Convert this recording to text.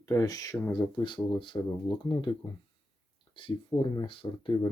Те, що ми записували в себе в блокнотику, всі форми, сорти.